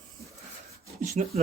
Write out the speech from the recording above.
İçine.